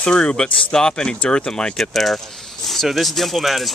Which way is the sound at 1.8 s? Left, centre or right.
Centre.